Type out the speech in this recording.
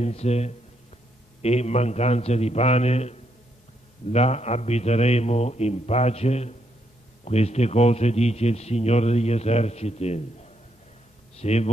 E mancanza di pane, là abiteremo in pace. Queste cose dice il Signore degli eserciti. Se